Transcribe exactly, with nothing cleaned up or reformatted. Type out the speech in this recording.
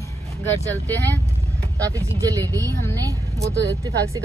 घर चलते हैं। काफी चीजें ले ली हमने, वो तो इत्तेफाक से।